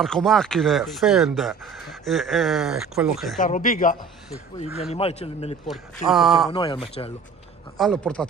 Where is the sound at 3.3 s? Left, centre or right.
Left.